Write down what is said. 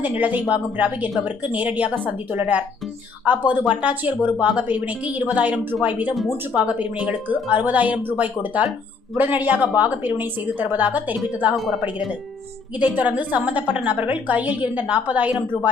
இந்த நிலத்தை வாங்கும் ரவி என்பவருக்கு நேரடியாக சந்தித்துள்ளனர். அப்போது வட்டாட்சியர் ஒரு பாக பிரிவினைக்கு 20,000 ரூபாய் வீதம் 3 பாக பிரிவினைகளுக்கு 60,000 ரூபாய் கொடுத்தால் உடனடியாக பாக பிரிவினை செய்து தருவதாக தெரிவித்ததாக கூறப்படுகிறது. இதைத் தொடர்ந்து சம்பந்தப்பட்ட நபர்கள் கையில் இருந்த 40,000 ரூபாய்.